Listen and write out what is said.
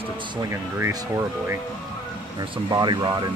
It's slinging grease horribly. There's some body rot in